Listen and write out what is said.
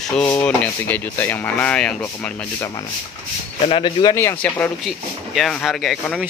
Sun yang 3 juta yang mana, yang 2,5 juta mana. Dan ada juga nih yang siap produksi yang harga ekonomi.